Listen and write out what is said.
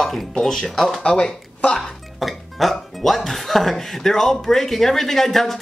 Fucking bullshit. Oh wait, fuck! Okay, what the fuck? They're all breaking. Everything I touch